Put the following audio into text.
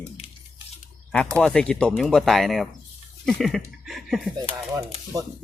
หักคอใส่ขี้ตมยังบ่ตายนะครับ ใส่ผ้าร้อน